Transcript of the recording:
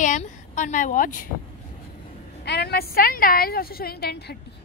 AM on my watch, and on my sundial is also showing 10:30.